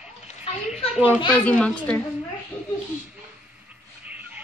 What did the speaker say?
Or a fuzzy monster.